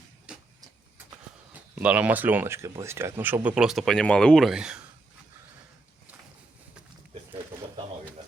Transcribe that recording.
Даже масленочки блестять. Ну, щоб ви просто понимали уровень. Ти що,